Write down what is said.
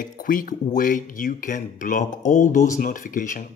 A quick way you can block all those notifications.